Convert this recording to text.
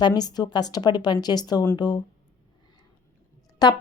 శ్రమిస్తూ కష్టపడి పనిచేస్తూ ఉండు.